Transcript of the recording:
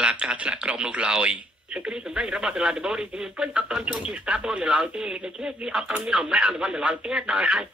លាការថ្នាក់ក្រោមនោះឡើយ។ សេចក្តីសម្រេចរបស់សាលាដំបូងរាជធានីភ្នំពេញអត់ទាន់ចូលជាស្ថាពរនៅឡើយទេ ដូច្នេះវាអត់ទាន់មានអំណាចអនុវត្តនៅឡើយទេ ដោយហេតុ